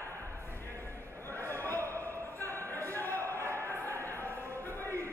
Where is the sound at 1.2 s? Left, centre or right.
Left.